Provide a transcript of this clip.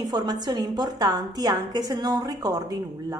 Informazioni importanti anche se non ricordi nulla.